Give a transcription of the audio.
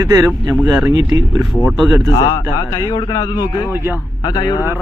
തരും. നമുക്ക് ഇറങ്ങിയിട്ട് ഒരു ഫോട്ടോ ഒക്കെ എടുത്ത് സെറ്റ്. ആ കൈ കൊടുക്കണ അത് നോക്ക്. നോക്കിയാ. ആ കൈ കൊടുക്കണ.